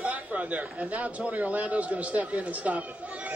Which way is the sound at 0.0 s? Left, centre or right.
Right.